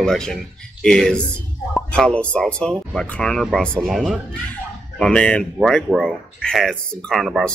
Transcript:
Collection is Palo Salto by Carner Barcelona. My man Brightgrow has some Carner.